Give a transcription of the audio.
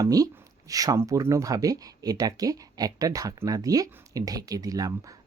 আমি সম্পূর্ণভাবে এটাকে একটা ঢাকনা দিয়ে ঢেকে দিলাম।